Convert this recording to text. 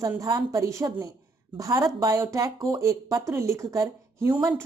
अनुसंधान परिषद ने भारत बायोटेक को एक पत्र लिखकर ह्यूमन।